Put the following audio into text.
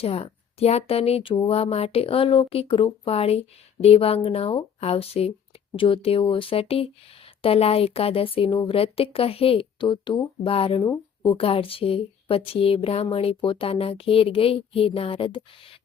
જા. ત્યાં તને જોવા માટે અલૌકિક રૂપવાળી દેવાંગનાઓ આવશે. જો તેઓ ષટ્તિલા એકાદશીનું વ્રત કહે તો તું બારણું ઉઘાડજે. પછી એ બ્રાહ્મણી પોતાના ઘેર ગઈ. હે નારદ!